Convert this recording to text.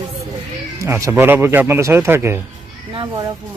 আচ্ছা, বড় আপু কি আপনাদের সাথে থাকে? না, বড় আপু।